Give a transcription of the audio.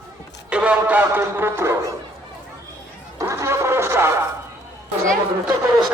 এবং তার তিন পুত্র। তৃতীয় পুরস্কার।